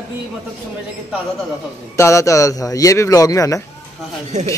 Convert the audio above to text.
अभी मतलब समझ लें कि ताज़ा ताज़ा था उस दिन। ताज़ा ताज़ा था। ये भी व्लॉग में आना।